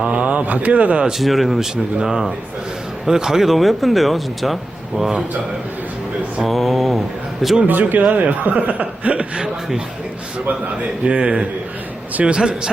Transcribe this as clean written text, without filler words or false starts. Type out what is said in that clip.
아, 밖에다 다 진열해 놓으시는구나. 근데 가게 너무 예쁜데요, 진짜. 와. 조금 비좁긴 하네요. 절반 안에. 예. 지금.